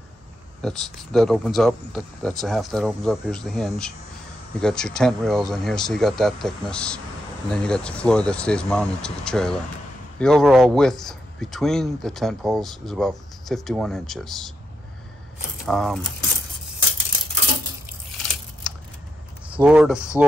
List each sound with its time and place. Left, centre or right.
0.6 s speech: centre
15.6 s speech: centre
19.5 s speech: centre